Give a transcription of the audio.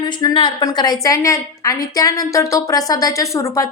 विष्णूंना अर्पण करायचा आहे आणि त्यानंतर तो प्रसादाच्या स्वरूपात.